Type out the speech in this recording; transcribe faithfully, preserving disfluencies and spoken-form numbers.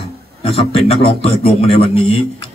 นะครับเป็นนักร้องเปิดวงในวันนี้